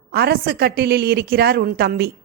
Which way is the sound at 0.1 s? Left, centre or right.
Right.